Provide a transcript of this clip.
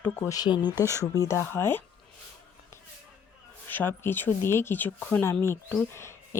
একটু কষিয়ে নিতে সুবিধা হয়। সব কিছু দিয়ে কিছুক্ষণ আমি একটু।